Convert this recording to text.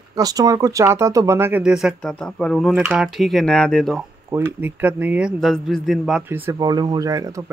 Customer को चाहता तो बना के दे सकता था, पर उन्होंने कहा ठीक है नया दे दो, कोई दिक्कत नहीं है, 10-20 दिन बाद फिर से प्रॉब्लम हो जाएगा तो।